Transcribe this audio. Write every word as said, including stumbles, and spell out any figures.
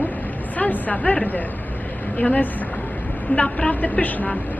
Salsa verde. I ona jest naprawdę pyszna.